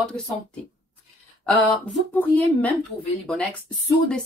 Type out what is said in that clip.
Votre santé. Vous pourriez même trouver Libonex sur des